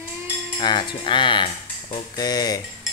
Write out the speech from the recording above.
À, chữ A. Ok.